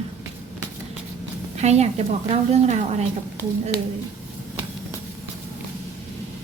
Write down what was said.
ไพ่อยากจะบอกเล่าเรื่องราวอะไรกับคุณเอ่ย